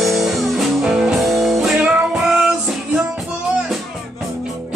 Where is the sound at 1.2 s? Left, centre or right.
Centre.